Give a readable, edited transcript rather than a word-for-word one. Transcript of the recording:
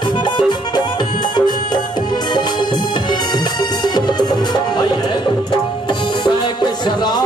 भाई है। शराब।